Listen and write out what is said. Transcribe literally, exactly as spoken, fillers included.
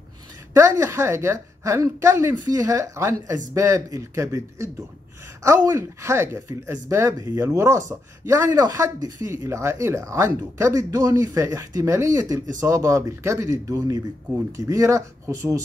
تاني حاجة هنتكلم فيها عن أسباب الكبد الدهني. أول حاجة في الأسباب هي الوراثة، يعني لو حد في العائلة عنده كبد دهني فاحتمالية الإصابة بالكبد الدهني بتكون كبيرة، خصوصا.